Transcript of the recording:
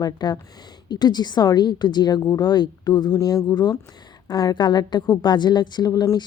বাটা, একটু একটু জিরা গুঁড়ো, একটু ধনিয়া গুঁড়ো। আর কালারটা খুব বাজে লাগছিল বলে আমি।